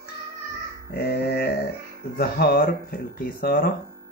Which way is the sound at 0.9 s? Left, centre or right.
Left.